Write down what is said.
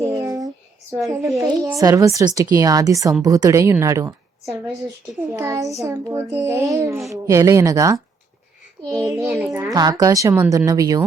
స్వరూపి అయి సర్వ సృష్టికి ఆది సంభూతుడై ఉన్నాడు. సర్వ సృష్టికి ఆది సంభూతుడై ఉన్నాడు. ఏలయనగా ఏలయనగా ఆకాశమందున్నవియు.